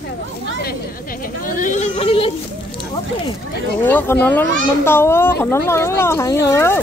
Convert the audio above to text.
Ủa, còn nó tàu, còn nó lo hay nữa.